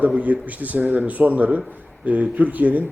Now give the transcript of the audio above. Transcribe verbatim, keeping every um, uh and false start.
Bu yetmişli senelerin sonları e, Türkiye'nin.